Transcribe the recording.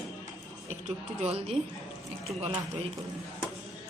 একটু একটু জল দিয়ে একটু গলা তৈরি করবেন।